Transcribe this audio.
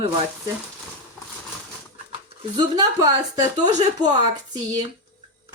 Вмиватися. Зубна паста теж по акції.